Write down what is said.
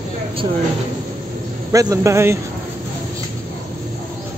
To Redland Bay.